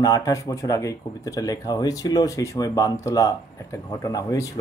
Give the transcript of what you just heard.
28 বছর আগে এই কবিতাটা লেখা হয়েছিল। সেই সময় বানতলা একটা ঘটনা হয়েছিল।